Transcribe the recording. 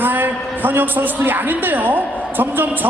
할 현역 선수들이 아닌데요. 점점.